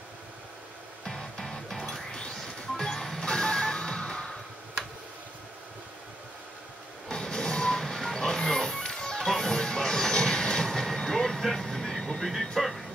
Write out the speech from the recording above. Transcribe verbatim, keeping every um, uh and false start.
Unknown, crumbling laboratory. Your destiny will be determined.